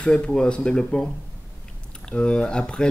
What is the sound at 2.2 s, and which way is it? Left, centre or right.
Mantra, centre.